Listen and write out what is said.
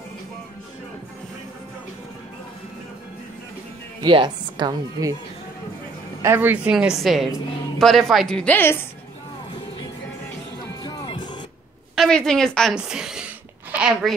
Yes, Gumby. Everything is saved. But if I do this, everything is unsaved.